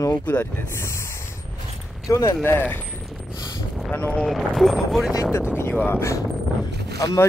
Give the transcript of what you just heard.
の大下りです。去年ね、ここを登りで行った時にはあんまり。